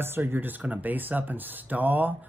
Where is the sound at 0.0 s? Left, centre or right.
Right.